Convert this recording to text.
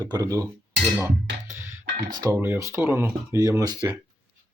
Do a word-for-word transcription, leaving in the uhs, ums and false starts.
Тепер до вина. Відставлю я в сторону ємності.